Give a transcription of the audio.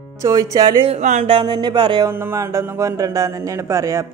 ചോദിച്ചാൽ വേണ്ടാന്ന് തന്നെ പറയാം, ഒന്നും വേണ്ട, ഒന്നും കൊണ്ടുവരണ്ടാന്ന് തന്നെയാണ് പറയുക.